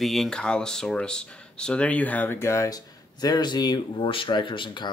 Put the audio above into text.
The Ankylosaurus. So there you have it, guys. There's the Roar Strikers Ankylosaurus.